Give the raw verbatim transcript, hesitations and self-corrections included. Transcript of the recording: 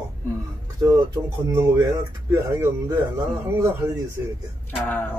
음. 그저 좀 걷는 거 외에는 특별히 하는 게 없는데 나는 항상 할 일이 있어요, 이렇게. 아.